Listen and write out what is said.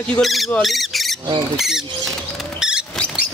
কি করে বুঝবো অলিভ? হ্যাঁ, দেখিয়ে দিচ্ছি।